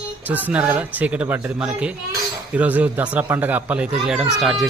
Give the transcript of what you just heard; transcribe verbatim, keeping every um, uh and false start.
చూస్తున్నారు కదా, చీకటి పడ్డది మనకి. ఈరోజు దసరా పండుగ అప్పాలు అయితే చేయడం స్టార్ట్ చేసి.